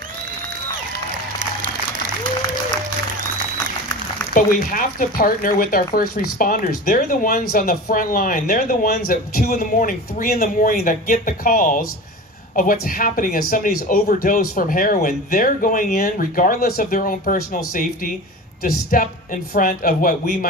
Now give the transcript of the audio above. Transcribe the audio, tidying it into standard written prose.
But we have to partner with our first responders. They're the ones on the front line. They're the ones at 2 in the morning, 3 in the morning that get the calls of what's happening as somebody's overdosed from heroin. They're going in, regardless of their own personal safety, to step in front of what we might